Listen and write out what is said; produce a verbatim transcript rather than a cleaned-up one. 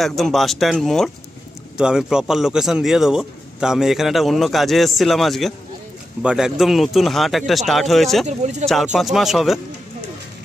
একদম bus stand মোড়। তো আমি প্রপার লোকেশান দিয়ে দেবো। তা আমি এখানে একটা অন্য কাজে এসেছিলাম আজকে, বাট একদম নতুন হাট একটা স্টার্ট হয়েছে, চার পাঁচ মাস হবে।